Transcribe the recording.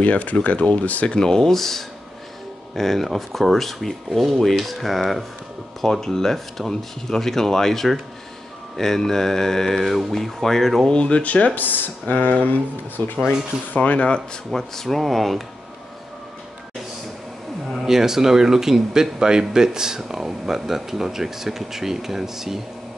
We have to look at all the signals, and of course we always have a pod left on the logic analyzer, and we wired all the chips, so trying to find out what's wrong. Yeah, so now we're looking bit by bit about that logic circuitry. You can see.